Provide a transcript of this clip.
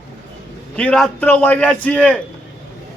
ही रात्र वैऱ्याची आहे.